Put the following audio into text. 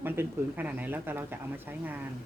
มันเป็นผืนขนาดไหนแล้วแต่เราจะเอามาใช้งาน